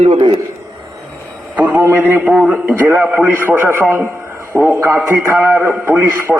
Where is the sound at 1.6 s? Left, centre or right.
Right.